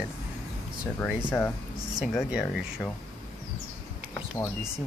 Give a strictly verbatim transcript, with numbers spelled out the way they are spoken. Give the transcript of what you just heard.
So it really is a single gear ratio, small D C.